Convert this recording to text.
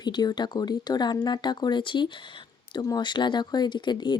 ভিডিওটা করি। তো রান্নাটা করেছি, তো মশলা দেখো এদিকে দিয়ে।